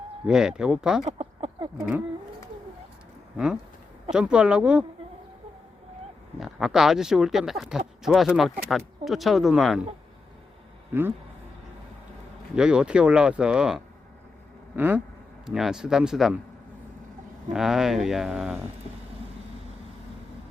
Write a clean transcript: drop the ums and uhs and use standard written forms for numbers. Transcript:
왜? 배고파? 응? 응? 점프하려고? 아까 아저씨 올 때 막 다 좋아서 막 다 쫓아오더만. 응? 여기 어떻게 올라왔어? 응? 야, 쓰담쓰담. 아유, 야.